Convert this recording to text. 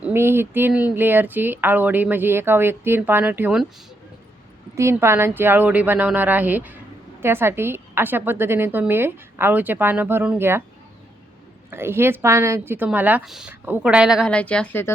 मी ही 3 लेयरची आळूवडी म्हणजे एकावर एक 3 पानं ठेवून 3 पानांची आळूवडी बनवणार आहे. त्यासाठी अशा पद्धतीने तुम्ही आळूचे पानं भरून घ्या. हेच पानाची तुम्हाला उकडायला घालायचे असले तर.